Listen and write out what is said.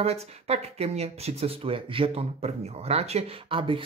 Tak ke mně přicestuje žeton prvního hráče, abych